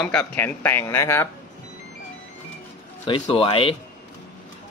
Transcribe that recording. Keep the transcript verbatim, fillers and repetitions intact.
อมกับแขนแต่งนะครับ สวยๆ